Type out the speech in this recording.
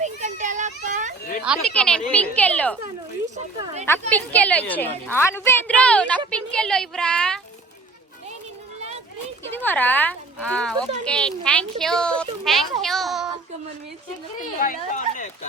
అందుకే నేను pink yellow, నాకు పింక్ ఎల్లో ఇచ్చే. నువ్వేంద్రో, నాకు పింక్ ఎల్లో ఇవ్వరా. ఇదిగోరా. Okay, thank you, thank you.